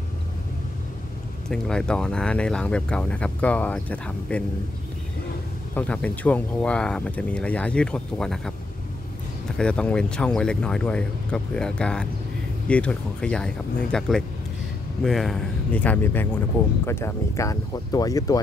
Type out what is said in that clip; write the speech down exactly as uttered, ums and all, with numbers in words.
ซึ่งรอยต่อนะในรางแบบเก่านะครับ ก็จะทำเป็น ต้องทำเป็นช่วงเพราะว่ามันจะมีระยะยืดหดตัวนะครับ แล้วก็จะต้องเว้นช่องไว้เล็กน้อยด้วย ก็เพื่อการ ยืดหดของขยายครับ เนื่องจากเหล็ก เมื่อมีการเปลี่ยนแปลงอุณหภูมิ ก็จะมีการหดตัวยืดตัว